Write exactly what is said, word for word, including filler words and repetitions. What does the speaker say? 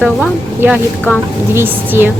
Ягідка двісті.